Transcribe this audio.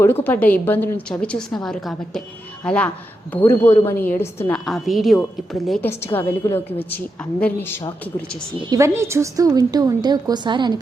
కొడుకు పడ్డ ఇబ్బందులను చవి చూసిన వారు కాబట్టే. అలా బోరు బోరుమని ఏడుస్తున్న ఆ వీడియో ఇప్పుడు లేటెస్ట్గా వెలుగులోకి వచ్చి అందరినీ షాక్కి గురిచేసింది. ఇవన్నీ చూస్తూ వింటూ ఉంటే ఒక్కోసారి.